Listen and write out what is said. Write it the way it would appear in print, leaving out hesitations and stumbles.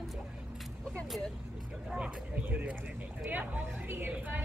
Looking good.